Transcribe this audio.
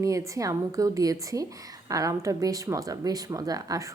নিয়েছি, আম্মুকেও দিয়েছি। আর আমটা বেশ মজা, বেশ মজা। আর।